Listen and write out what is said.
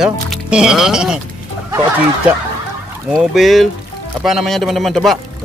Ya. Kok cicak? Mobil apa namanya teman-teman, tebak?